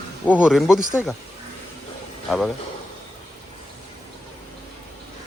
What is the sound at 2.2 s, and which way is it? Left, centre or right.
Speech, centre.